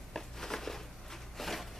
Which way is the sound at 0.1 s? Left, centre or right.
Centre.